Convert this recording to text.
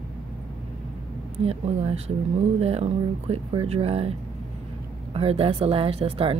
Yep, we're gonna actually remove that one real quick for it dry. I heard that's a lash that's starting.